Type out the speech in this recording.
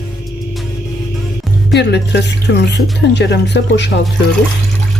1 litre sütümüzü tenceremize boşaltıyoruz.